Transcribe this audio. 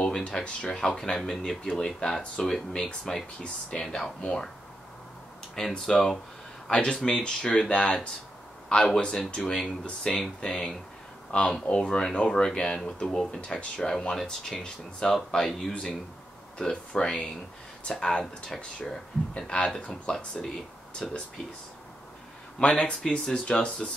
Woven texture, how can I manipulate that so it makes my piece stand out more? And so I just made sure that I wasn't doing the same thing over and over again with the woven texture. I wanted to change things up by using the fraying to add the texture and add the complexity to this piece. My next piece is just a